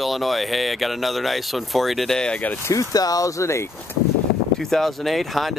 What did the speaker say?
Illinois. Hey, I got another nice one for you today. I got a 2008 Honda.